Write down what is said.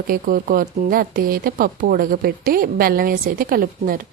కూర కోరుతుంది. అత్తయ్య అయితే పప్పు ఉడకపెట్టి బెల్లం వేసి అయితే కలుపుతున్నారు.